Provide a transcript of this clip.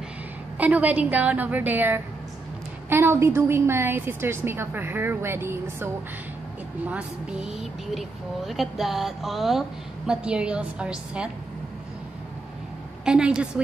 And a wedding gown over there. And I'll be doing my sister's makeup for her wedding. So it must be beautiful. Look at that. All materials are set. And I just wait.